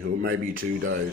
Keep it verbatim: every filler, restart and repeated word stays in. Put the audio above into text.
Or maybe two days.